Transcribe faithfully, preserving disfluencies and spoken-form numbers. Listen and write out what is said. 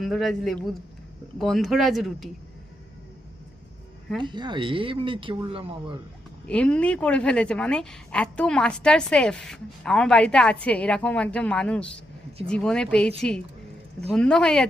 গন্ধরাজ লেবু, গন্ধরাজ রুটি। হ্যাঁ। হ্যাঁ, এমনি কি বললাম আবার? এমনি করে ফেলেছে, মানে এত মাস্টার শেফ আমার বাড়িতে আছে, এরকম একজন মানুষ জীবনে পেয়েছি, ধন্য হয়ে যাচ্ছি।